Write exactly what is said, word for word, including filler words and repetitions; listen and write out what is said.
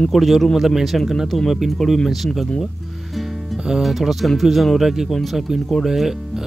Code ज़रूर मतलब mention करना, तो मैं पिन कोड भी मेंशन कर दूँगा। थोड़ा सा कन्फ्यूज़न हो रहा है कि कौन सा पिन कोड है।